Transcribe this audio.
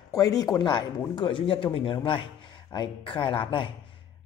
Quay đi quẩn lại bốn cửa duy nhất cho mình ngày hôm nay. Đấy, khai lát này.